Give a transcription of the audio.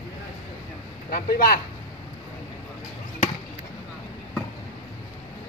7 3.